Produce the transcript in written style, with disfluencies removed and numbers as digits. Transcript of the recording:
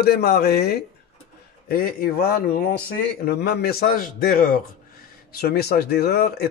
Redémarrer et il va nous lancer le même message d'erreur. Ce message d'erreur est